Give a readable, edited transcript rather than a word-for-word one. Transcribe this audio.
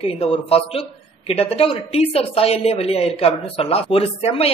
இந்த ஒரு first look கிட்டத்தட்ட ஒரு டீசர் சாயல்லே வெளியாயிருக்கு அப்படின்னு சொல்லலாம். ஒரு செம்மையான.